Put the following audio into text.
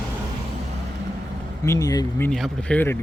Mini આવી, mini આપણી favourite.